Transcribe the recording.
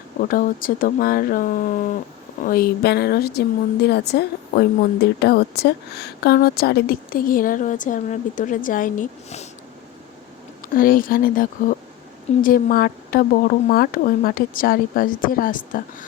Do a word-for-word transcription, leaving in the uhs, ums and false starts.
ওটা হচ্ছে তোমার ওই বেনারস যে মন্দির আছে, ওই মন্দিরটা হচ্ছে, কারণ ওর চারিদিক থেকে ঘেরা রয়েছে, আমরা ভিতরে যাইনি। আর এইখানে দেখো যে মাঠটা, বড় মাঠ, ওই মাঠের চারিপাশ দিয়ে রাস্তা।